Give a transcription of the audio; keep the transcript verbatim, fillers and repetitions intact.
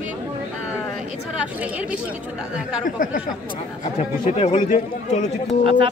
এছাড়া আসলে এর বেশি কিছু কারো পক্ষে সম্ভব না। আচ্ছা, সেটা হলো যে চলচ্চিত্র।